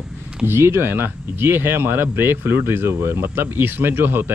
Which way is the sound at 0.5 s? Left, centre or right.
Right.